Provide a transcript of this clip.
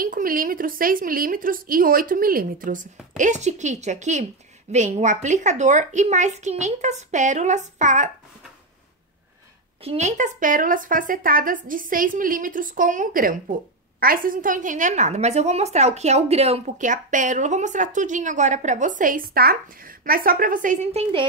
5 milímetros, 6 milímetros e 8 milímetros. Este kit aqui vem o aplicador e mais 500 pérolas facetadas de 6 milímetros com o grampo. Aí, vocês não estão entendendo nada, mas eu vou mostrar o que é o grampo, o que é a pérola, vou mostrar tudinho agora pra vocês, tá? Mas só pra vocês entenderem.